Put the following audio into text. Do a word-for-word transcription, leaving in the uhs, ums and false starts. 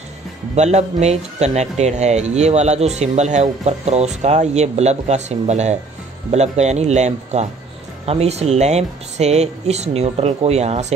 Bulb में connected है। ये वाला जो सिंबल है ऊपर क्रॉस का, ये बल्ब का सिंबल है, बल्ब का यानी लैंप का। हम इस लैंप से इस न्यूट्रल को यहाँ से।